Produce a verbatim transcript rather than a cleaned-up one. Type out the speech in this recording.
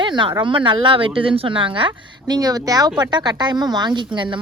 நான் ரொம்ப நல்லா வெட்டுதுன்னு சொன்னாங்க. நீங்கள் தேவைப்பட்டால் கட்டாயமாக வாங்கிக்கோங்க. இந்த.